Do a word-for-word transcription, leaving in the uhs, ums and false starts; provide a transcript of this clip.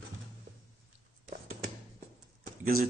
الجذر.